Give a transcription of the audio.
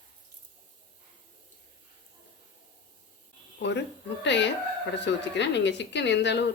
ஒரு முட்டையை உடச்சி ஊற்றிக்கிறேன். நீங்கள் சிக்கன் எந்த அளவு